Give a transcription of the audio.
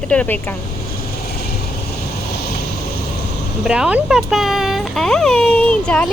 எடுத்துட்டு வர போயிருக்காங்க. ப்ரௌன் பாப்பா, ஐ ஜாலி.